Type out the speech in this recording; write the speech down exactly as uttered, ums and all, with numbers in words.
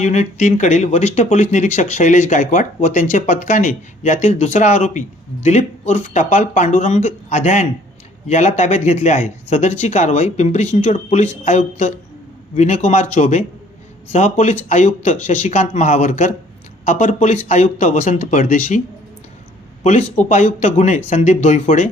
Unit तीनकडील वरिष्ठ police निरीक्षक शैलेश गायकवाड व त्यांच्या पथकाने यातील दुसरा आरोपी दिलीप उर्फ टपाल पांडुरंग अध्यायन याला ताब्यात घेतले आहे. सदरची कारवाई पिंपरी चिंचवड पोलीस आयुक्त विनयकुमार चौबे, सहपोलीस आयुक्त शशिकांत महावरकर, अपर पोलीस आयुक्त वसंत परदेशी, पोलीस उपायुक्त गुन्हे संदीप धोईफोडे.